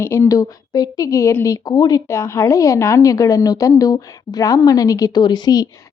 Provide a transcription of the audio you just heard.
ಎಂದು ಪೆಟ್ಟಿಗೆಯಲ್ಲಿ ಕೂಡಿಟ್ಟ ಹಳೆಯ ನಾಣ್ಯಗಳನ್ನು ತಂದು ಬ್ರಾಹ್ಮಣನಿಗೆ ತೋರಿಸಿ.